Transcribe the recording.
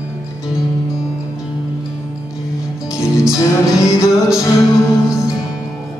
Can you tell me the truth?